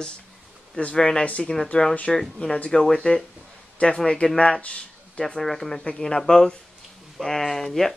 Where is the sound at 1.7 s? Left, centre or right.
Centre.